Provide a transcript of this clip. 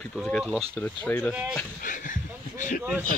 People to get lost in a trailer.